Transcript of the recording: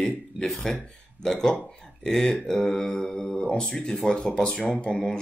Les frais, d'accord? Et ensuite, il faut être patient pendant.